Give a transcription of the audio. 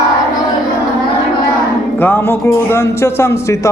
কামক্রোধঞ্চ সংশ্রিতা।